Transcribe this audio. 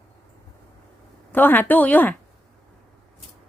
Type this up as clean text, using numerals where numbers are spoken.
โทรหาตู้อยู่ห่ะ.